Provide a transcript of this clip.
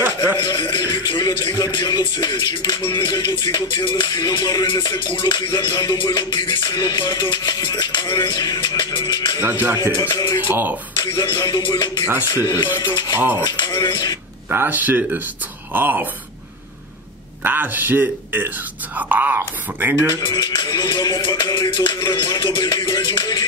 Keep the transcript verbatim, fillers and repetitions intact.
Desde Detroit estoy gateando, tripping, my nigga, yo sigo tiendo. Si no amarro en ese culo, estoy gastando, me lo pido y se lo parto. That jacket is tough. That shit is tough. That shit is tough. That shit is tough, nigga.